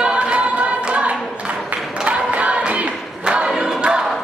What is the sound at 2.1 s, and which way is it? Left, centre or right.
Choir, right.